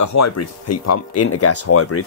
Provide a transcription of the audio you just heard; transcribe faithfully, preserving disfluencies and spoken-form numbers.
A hybrid heat pump, Intergas hybrid.